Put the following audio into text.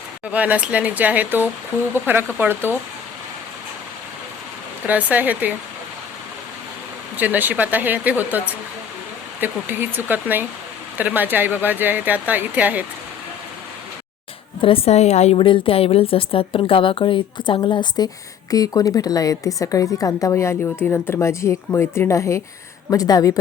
बाबा नसल्याने जे आहे तो खूप फरक पडतो. तर असं आहे ते, जे नशिबात आहे ते होतंच, ते कुठेही चुकत नाही. तर माझे आईबाबा जे आहे ते आता इथे आहेत. तर असं आहे, आईवडील ते आईवडीलच असतात, पण गावाकडे इतकं चांगलं असते की कोणी भेटायला येते. सकाळी ती कांताबाई आली होती. नंतर माझी एक मैत्रीण आहे, म्हणजे 10वी.